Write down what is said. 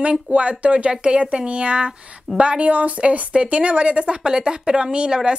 4, ya que ella tenía varios, tiene varias de estas paletas, pero a mí la verdad es